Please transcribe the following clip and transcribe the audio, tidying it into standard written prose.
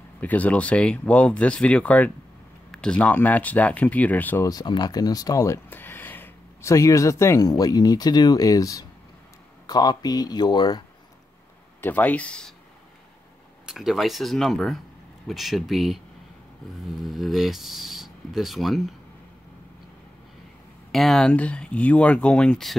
Because it'll say, well, this video card does not match that computer, so I'm not going to install it. So here's the thing. What you need to do is copy your device's number, which should be this one, and you are going to